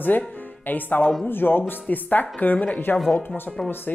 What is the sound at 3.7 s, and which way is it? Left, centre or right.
Speech, left.